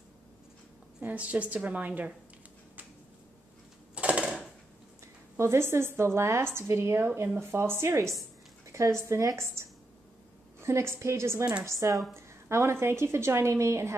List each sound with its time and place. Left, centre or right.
1.0 s a woman's voice: right
3.9 s a sound: centre
5.0 s a woman's voice: right
10.6 s a woman's voice: right
12.4 s a woman's voice: right